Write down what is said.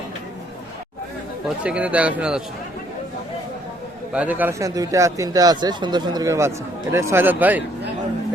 হচ্ছে কিন্তু দেখাশোনা দর্শক। বাইরের কালেকশন দুইটা তিনটা আছে, সুন্দর সুন্দর করে বাচ্চা। এটা 6 দাঁত ভাই।